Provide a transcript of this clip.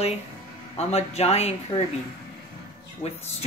I'm a giant Kirby with